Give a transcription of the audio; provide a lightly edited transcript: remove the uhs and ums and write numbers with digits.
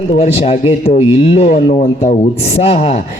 ಒಂದು ವರ್ಷ ಆಗೈತೋ ಇಲ್ಲೋ ಅನ್ನುವಂಥ ಉತ್ಸಾಹ.